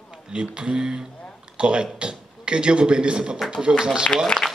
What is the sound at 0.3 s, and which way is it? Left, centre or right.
A man's voice, right.